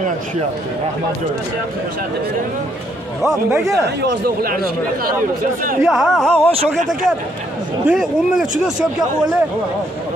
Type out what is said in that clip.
Tushyapti. Rahmatjon. Yo'q, nimaga? Yozda uxlarish kerak. Ya, ha, Shavkat aka. 10 million juda syomka qilib.